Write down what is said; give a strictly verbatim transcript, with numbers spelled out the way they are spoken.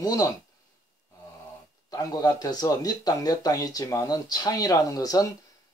문은 어, 땅과 같아서 네 땅 내 땅이 있지만은 창이라는 것은.